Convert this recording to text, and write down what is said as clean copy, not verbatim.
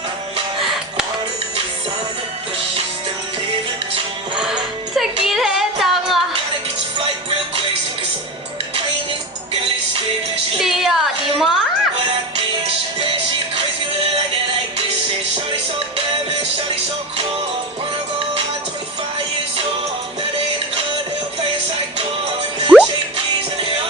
แจ็คกี้เท่จังอะ ดีอ่ะ ดีมาก